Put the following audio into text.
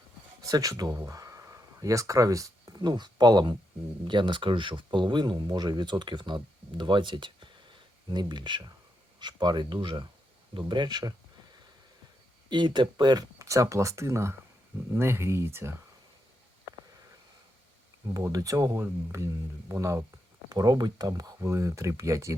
Все чудово. Яскравість, ну, впала, я не скажу, що в половину, може, відсотків на 20, не більше. Шпарить дуже добряче. І тепер ця пластина не гріється. Бо до цього, блін, вона поробить там хвилини 3-5 і